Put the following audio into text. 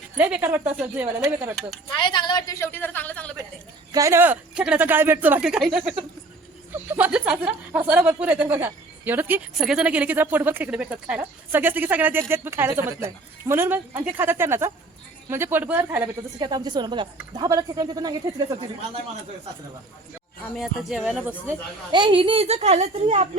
लय बेकार वाटतं असं जेवायला, लय बेकार वाटतं. नाही, चांगलं वाटतं शेवटी, जर चांगलं चांगलं भेटते. काय नाही हो, खेकड्याचा गाय भेटतो, बाकी काही नाही भेटत. माझ्या सासरा हसायला भरपूर येतं बघा. एवढंच की सगळेजण गेले की जरा पोटभर खेकडे भेटतात खायला. सगळे असले की सगळ्यांना देत देत खायला जमत नाही, म्हणून मग आणि ते खातात त्यांनाच हा. म्हणजे पोटभर खायला भेटतं. जसं की आता आमची सोनं बघा, 10-12 खेकड्यांच्या तर नाही ठेचले असेल तिने. आम्ही आता जेवायला बसले. ए, हिने इथं खायला तरी आपल्या.